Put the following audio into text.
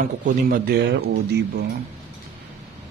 Ang kuko ni Mader, o di ba?